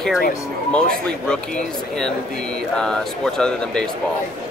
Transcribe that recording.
Carry mostly rookies in the sports other than baseball.